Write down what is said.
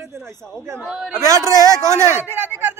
अबे हट रहे, कौन है?